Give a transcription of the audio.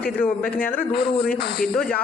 ಹೊಂಟಿದ್ರಿ ಒಬ್ಬಾಕಿನೇ ಅಂದ್ರೆ ದೂರ ಊರಿಗೆ ಹೊಂಟಿದ್ದು.